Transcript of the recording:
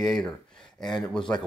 And it was like a